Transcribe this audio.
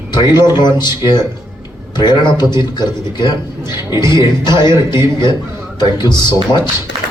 Trailer ಲಾಂಚ್ಗೆ ಪ್ರೇರಣಾಪತಿನ ಕರೆದಿದ್ದಕ್ಕೆ ಇಡೀ entire ಟೀಮ್ಗೆ thank you so much.